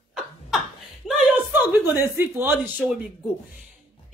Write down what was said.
Now your song we go dey sing for all the show wey we go.